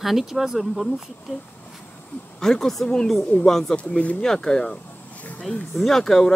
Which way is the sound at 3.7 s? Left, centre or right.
Left.